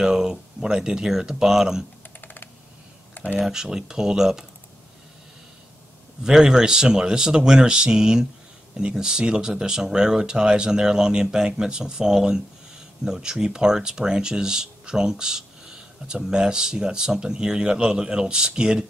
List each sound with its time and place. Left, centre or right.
0.0 s speech: centre
2.2 s computer keyboard: left
3.3 s speech: centre
6.2 s speech: centre